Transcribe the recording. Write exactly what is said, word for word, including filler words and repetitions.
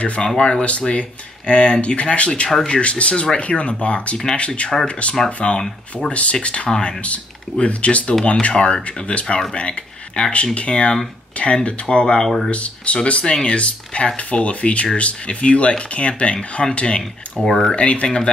Your phone wirelessly, and you can actually charge your, it says right here on the box, you can actually charge a smartphone four to six times with just the one charge of this power bank. Action cam, ten to twelve hours. So this thing is packed full of features. If you like camping, hunting, or anything of that